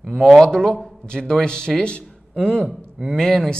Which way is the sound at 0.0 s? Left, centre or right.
Centre.